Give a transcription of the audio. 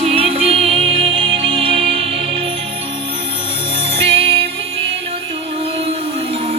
প্রেমকে নতুন।